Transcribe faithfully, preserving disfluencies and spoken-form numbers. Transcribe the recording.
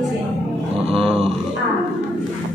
Mm-mm. A.